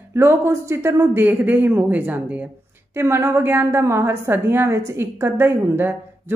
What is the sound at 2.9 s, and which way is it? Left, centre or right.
A woman's voice, right.